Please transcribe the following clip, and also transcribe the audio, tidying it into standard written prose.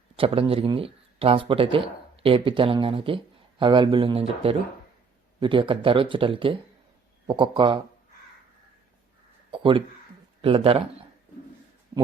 చెప్పడం జరిగింది. ట్రాన్స్పోర్ట్ అయితే ఏపీ తెలంగాణకి అవైలబుల్ ఉందని చెప్పారు. వీటి యొక్క ధర వచ్చేటలకి ఒక్కొక్క కోడి పిల్ల ధర.